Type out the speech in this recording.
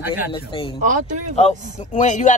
I got you. All three of us. When you got.